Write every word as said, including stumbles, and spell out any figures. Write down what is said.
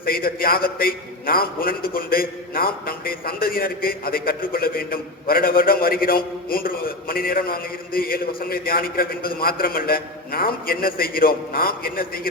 செய்த தியாகத்தை நாம் உணர்ந்து கொண்டு நாம் நம்முடைய சந்ததியினருக்கு அதை கற்றுக்கொள்ள வேண்டும். வருட வருடம் வருகிறோம், மூன்று மணி நேரம் நாங்கள் இருந்து ஏழு வருஷங்களை தியானிக்கிறோம் என்பது மாத்திரமல்ல, நாம் என்ன செய்கிறோம், நாம் என்ன செய்கிறோம்.